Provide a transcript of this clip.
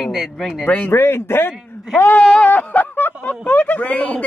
Dead, brain dead. Brain Brain dead? Oh! Brain.